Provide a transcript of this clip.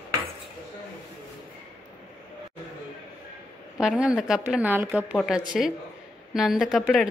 பாருங்கள், அந்த கப்பில் 4 கப் போட்டாச்சு. நான் அந்த கப்பில்.